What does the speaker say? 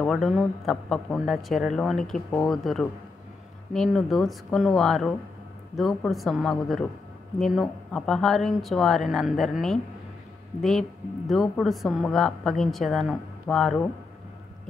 ఎవడును తప్పకుండా చెరలోనికి పోవుదురు. నిన్ను దోచుకొనువారు దోపుడు సొమ్మగుదురు. నిన్ను అపహరించువారినందరిని దోపుడు సొమ్ముగా అప్పగించెదను. వారు.